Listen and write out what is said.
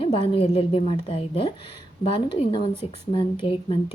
ಭಾನು LLB ಮಾಡ್ತಾ ಇದೆ. ಭಾನುದು ಇನ್ನೂ ಒಂದು 6 ಮಂತ್ 8 ಮಂತ್.